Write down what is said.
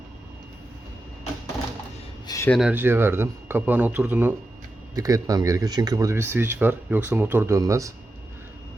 Fişi enerjiye verdim. Kapağın oturduğunu dikkat etmem gerekiyor. Çünkü burada bir switch var. Yoksa motor dönmez.